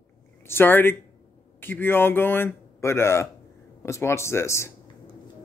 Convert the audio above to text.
Sorry to keep you all going, but let's watch this.